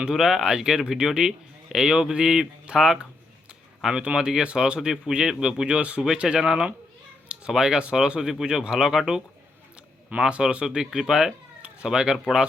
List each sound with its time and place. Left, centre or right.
0.1 s a man's voice: centre